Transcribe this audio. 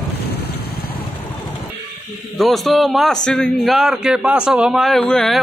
दोस्तों माँ श्रृंगार के पास अब हम आए हुए हैं।